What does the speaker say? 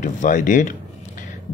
Divided.